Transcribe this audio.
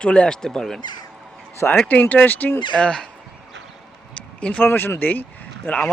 চলে আসতে পারবেন। সো আরেকটা ইন্টারেস্টিং ইনফরমেশন দেই। আমার।